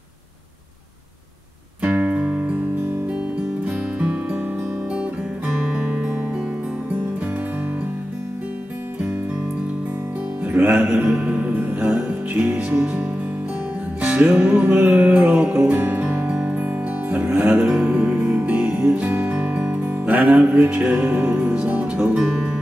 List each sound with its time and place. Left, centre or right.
1.8 s music: right
3.6 s music: centre
5.6 s music: centre
10.4 s music: right
11.1 s music: centre
14.0 s music: centre
17.6 s music: centre
22.2 s music: centre